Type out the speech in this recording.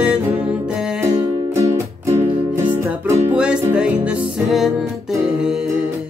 Esta propuesta indecente.